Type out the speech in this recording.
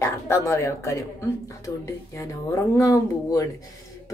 എന്താണെന്ന് അറിയാം ആൾക്കാർ. അതുകൊണ്ട് ഞാൻ ഉറങ്ങാൻ പോവുകയാണ്.